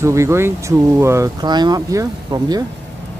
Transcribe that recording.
So we're going to climb up here from here.